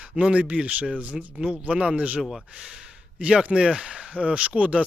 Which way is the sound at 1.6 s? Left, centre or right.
Right.